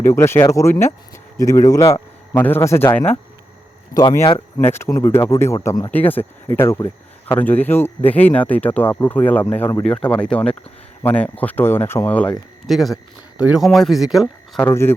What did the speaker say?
ভিডিওগুলো শেয়ার করুন না, যদি ভিডিওগুলো মানুষের কাছে যায় না, তো আমি আর নেক্সট কোনো ভিডিও আপলোডই করতাম না, ঠিক আছে, এটার উপরে। কারণ যদি কেউ দেখেই না, তো এটা তো আপলোড করিয়া লাভ নেই, কারণ ভিডিও একটা বানাইতে অনেক মানে কষ্ট হয়, অনেক সময়ও লাগে, ঠিক আছে। তো এরকম হয় ফিজিক্যাল, কারোর যদি।